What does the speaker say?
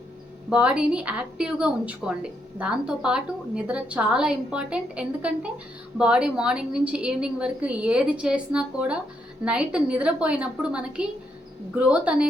బాడీని యాక్టివ్గా ఉంచుకోండి. దాంతోపాటు నిద్ర చాలా ఇంపార్టెంట్. ఎందుకంటే బాడీ మార్నింగ్ నుంచి ఈవినింగ్ వరకు ఏది చేసినా కూడా నైట్ నిద్రపోయినప్పుడు మనకి గ్రోత్ అనేది.